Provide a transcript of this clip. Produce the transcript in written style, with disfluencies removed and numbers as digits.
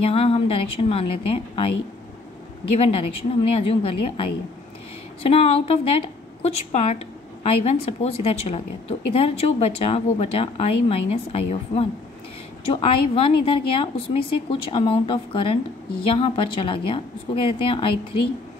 यहाँ हम डायरेक्शन मान लेते हैं आई, गिवन डायरेक्शन हमने अज्यूम कर लिया आई है। सो now out of that कुछ part I1 suppose इधर चला गया, तो इधर जो बचा वो बचा I minus I of 1। जो I1 इधर गया उसमें से कुछ amount of current यहाँ पर चला गया, उसको कह देते हैं I3।